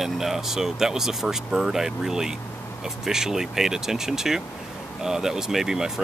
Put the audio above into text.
And so that was the first bird I had really officially paid attention to. That was maybe my